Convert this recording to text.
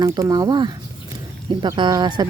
Nang tumawa. Baka sabihin.